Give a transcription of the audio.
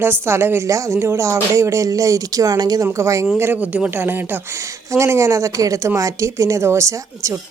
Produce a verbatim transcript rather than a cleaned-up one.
സ്ഥലമില്ല. അതിന്റെ കൂടെ അവിടെ ഇവിടെ എല്ലാം ഇരിക്കുവാണെങ്കിൽ നമുക്ക് ഭയങ്കര ബുദ്ധിമുട്ടാണ് കേട്ടോ. അങ്ങനെ ഞാനതൊക്കെ എടുത്ത് മാറ്റി. പിന്നെ ദോശ ചുട്ട്.